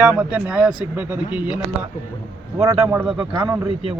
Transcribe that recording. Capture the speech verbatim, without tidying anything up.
ಮತ್ತು ನ್ಯಾಯ ಸಿಗಬೇಕು. ಅದಕ್ಕೆ ಏನೆಲ್ಲ ಹೋರಾಟ ಮಾಡಬೇಕು ಕಾನೂನು ರೀತಿಯ.